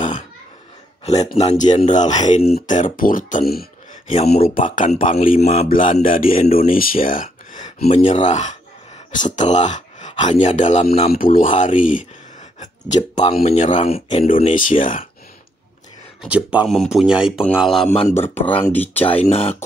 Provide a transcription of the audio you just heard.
Letnan Jenderal Hein Terpoorten yang merupakan Panglima Belanda di Indonesia menyerah setelah hanya dalam 60 hari Jepang menyerang Indonesia. Jepang mempunyai pengalaman berperang di China,